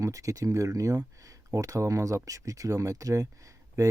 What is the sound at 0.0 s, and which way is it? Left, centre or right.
Speech, right.